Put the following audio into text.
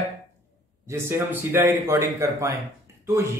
जिससे हम सीधा ही रिकॉर्डिंग कर पाएं। तो।